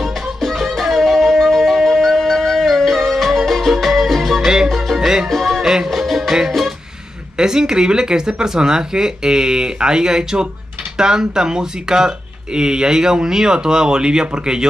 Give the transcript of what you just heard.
Es increíble que este personaje haya hecho tanta música y haya unido a toda Bolivia, porque yo